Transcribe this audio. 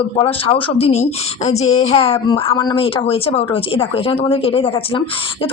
বলার সাহস অবধি নেই যে হ্যাঁ, আমার নামে এটা হয়েছে বা ওটা হয়েছে। এই দেখো, এখানে তোমাদেরকে এটাই দেখাচ্ছিলাম যে।